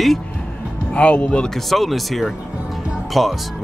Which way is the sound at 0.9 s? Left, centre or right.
Left.